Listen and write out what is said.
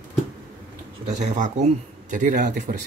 Sudah saya vakum, jadi relatif bersih.